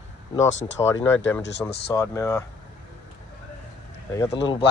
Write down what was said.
Nice and tidy, no damages on the side mirror. You got the little black